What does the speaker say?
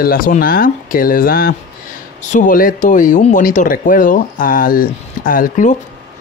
La zona A, que les da su boleto y un bonito recuerdo al club.